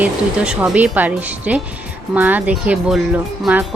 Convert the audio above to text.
তুই তো সবই পারিস রে, মা দেখে বলল। মা।